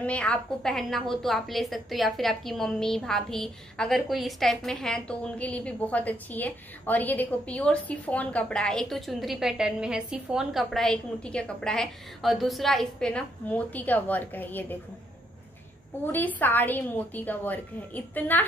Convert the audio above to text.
में आपको पहनना हो तो आप ले सकते हो, या फिर आपकी मम्मी भाभी अगर कोई इस टाइप में है तो उनके लिए भी बहुत अच्छी है। और ये देखो प्योर शिफॉन कपड़ा है, एक तो चुंदरी पैटर्न में है, शिफॉन कपड़ा है, एक मुट्ठी का कपड़ा है, और दूसरा इस पे ना मोती का वर्क है। ये देखो पूरी साड़ी मोती का वर्क है, इतना।